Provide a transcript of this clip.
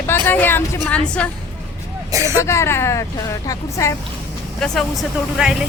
बघा हे आमचे माणसं, हे बघा ठाकूर साहेब कसं ऊस तोडू राहिले.